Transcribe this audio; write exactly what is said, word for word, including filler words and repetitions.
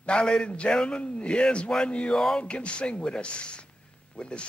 Now, ladies and gentlemen, here's one you all can sing with us. When the